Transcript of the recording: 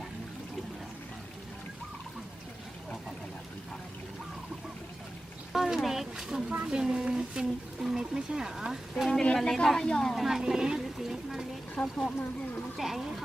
ต้นเล็กเป็นเม็ดไม่ใช่เหรอ เป็นเมล็ด แล้วก็เมล็ดเขาเพาะมาให้แต่อันนี้